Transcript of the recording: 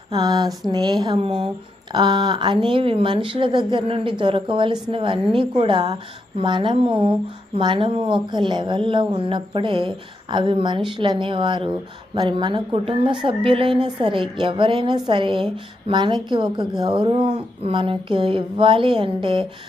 స్నేహము అనేవి మనుషుల దగ్గర నుండి దొరకవలసినవన్నీ కూడా మనము ఒక లెవెల్లో ఉన్నప్పుడే అవి మనుషులు అనేవారు. మరి మన కుటుంబ సభ్యులైనా సరే, ఎవరైనా సరే మనకి ఒక గౌరవం మనకి ఇవ్వాలి అంటే.